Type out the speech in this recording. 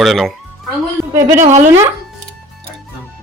করে নাও। আঙুল পেঁপেটা ভালো না?